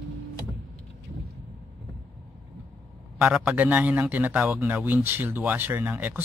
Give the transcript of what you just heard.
Para paganahin ang tinatawag na windshield washer ng.